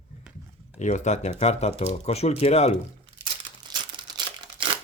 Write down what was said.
I ostatnia karta to koszulki Realu.